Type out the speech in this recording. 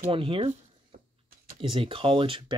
One here is a college